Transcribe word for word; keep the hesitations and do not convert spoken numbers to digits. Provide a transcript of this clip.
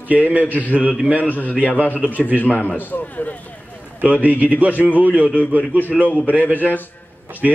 Και είμαι εξουσιοδοτημένος να σας διαβάσω το ψήφισμά μας. Το Διοικητικό Συμβούλιο του Εμπορικού Συλλόγου Πρέβεζας.